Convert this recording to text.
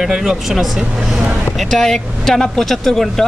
ব্যাটারির অপশন আছে। এটা একটানা 75 ঘন্টা।